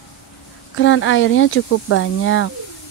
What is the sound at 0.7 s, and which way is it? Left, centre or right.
Speech, left.